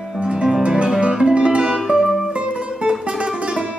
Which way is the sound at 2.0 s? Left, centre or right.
Centre.